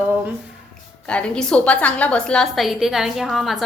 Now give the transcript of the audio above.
कारण की सोफा चांगला बसला असता इथे, कारण की हा माझा.